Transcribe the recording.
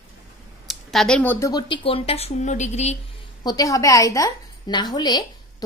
তাদের মধ্যবর্তী কোণটা 0 ডিগ্রি হতে হবে আইদার, না হলে।